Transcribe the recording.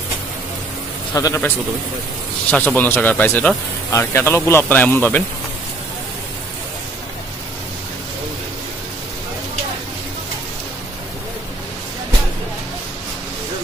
সাদাটার price কত? 750 টাকার price এটা। আর ক্যাটালগুলো আপনারা এমন পাবেন।